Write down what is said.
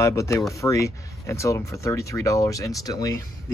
But they were free and sold them for $33 instantly.